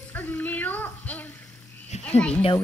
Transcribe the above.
A noodle and We know.